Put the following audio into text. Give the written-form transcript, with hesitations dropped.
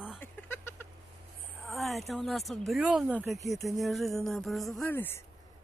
А это у нас тут бревна какие-то неожиданно образовались.